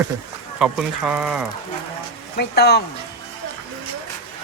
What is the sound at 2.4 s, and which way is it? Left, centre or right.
Speech, left.